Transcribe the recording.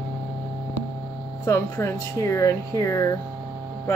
Thumbprints here and here.